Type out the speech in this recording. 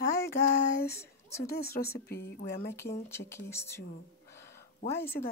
Hi guys, today's recipe we are making chicken stew. Why is it that